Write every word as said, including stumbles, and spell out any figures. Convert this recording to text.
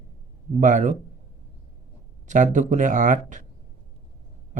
বারো, চার দুগুণে আট।